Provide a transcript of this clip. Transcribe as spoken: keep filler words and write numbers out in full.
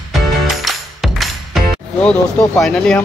तो दोस्तों फाइनली हम।